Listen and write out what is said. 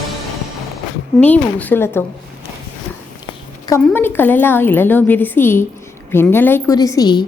నీ ఊసులతో. కమ్మని కలలా ఇలలో విరిసి, వెన్నెలై కురిసి.